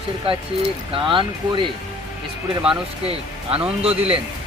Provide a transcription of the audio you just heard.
কাছে গান করে কেশপুরের মানুষকে আনন্দ দিলেন।